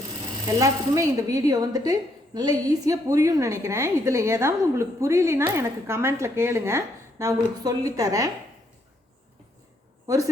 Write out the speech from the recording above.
எல்லாத்துக்குமே இந்த வீடியோ வந்துட்டு நல்லா ஈஸியாக புரியும்னு நினைக்கிறேன். இதில் ஏதாவது உங்களுக்கு புரியலைன்னா எனக்கு கமெண்ட்டில் கேளுங்க, நான் உங்களுக்கு சொல்லித்தரேன். ஒரு.